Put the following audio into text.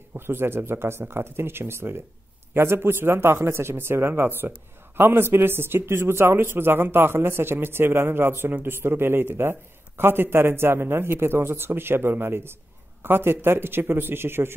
30 dərəcə bucaq qarşısında katetin 2 mislidir. Yazıb bu üçbucağın daxilinə çəkilmiş çevrənin radiusu. Hamınız bilirsiniz ki, düzbucaqlı üçbucağın daxilinə çəkilmiş çevrənin radiusunun düsturu belə idi də. Katetlərin cəmindən hipotenuzu çıxıb 2-yə bölməliydiniz. Katetlər 2 plus 2 kök.